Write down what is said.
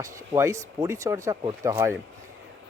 Wise পরিচর্যা করতে হয়।